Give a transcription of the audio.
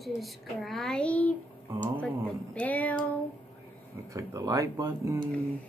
Subscribe. Oh. Click the bell. And click the like button.